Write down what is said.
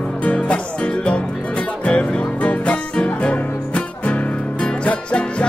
Vacilón, qué rico vacilón. Cha, cha, cha.